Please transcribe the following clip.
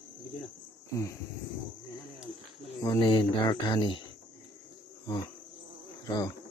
Mo ni dark honey. Oh, raw.